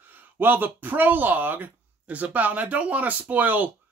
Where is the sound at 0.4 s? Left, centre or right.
Right.